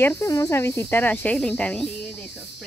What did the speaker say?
Ayer fuimos a visitar a Shailene también. Sí, de sorpresa.